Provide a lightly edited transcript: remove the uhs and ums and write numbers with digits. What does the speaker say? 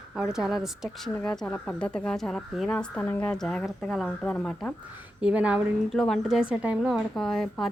ఆవిడ చాలా రిస్ట్రిక్షన్గా, చాలా పద్ధతిగా, చాలా పీనాస్థానంగా, జాగ్రత్తగా అలా ఉంటుంది అనమాట. ఈవెన్ ఆవిడ ఇంట్లో వంట చేసే టైంలో ఆవిడ.